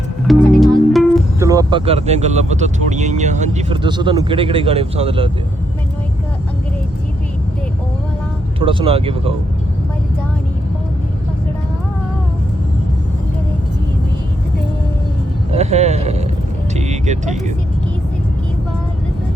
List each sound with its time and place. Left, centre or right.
0.3 s speech: centre
8.5 s speech: centre
15.5 s speech: centre
16.7 s vehicle: centre